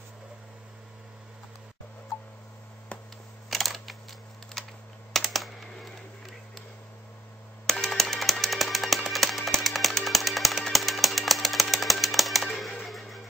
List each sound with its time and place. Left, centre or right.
3.4 s a sound: centre
4.6 s computer keyboard: centre
7.6 s music: centre